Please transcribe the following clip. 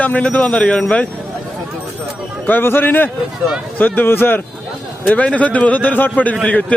আপনি দোকানদারি করেন ভাই? কয় বছর ইনে? 14 বছর। এই ভাই 14 বছর ধরে চটপটি বিক্রি করতে।